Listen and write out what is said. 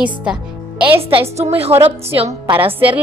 Esta es tu mejor opción para hacer.